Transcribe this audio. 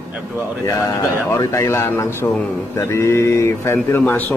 F2 ori Thailand juga ya. Ori Thailand langsung dari ventil masuk.